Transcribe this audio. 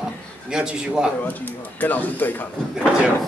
你要继续画。对，我要继续画，跟老师对抗。